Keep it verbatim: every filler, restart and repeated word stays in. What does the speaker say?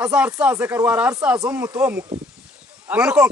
Haza ulcers ekarwara ulcers omu mutwe omu. Mbwenu.